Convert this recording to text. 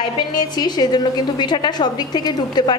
Fry pan নিয়েছি, সেজন্য কিন্তু পিঠাটা সব দিক থেকে ডুবতে পারছে।